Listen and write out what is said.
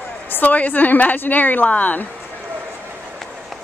Soy is an imaginary line.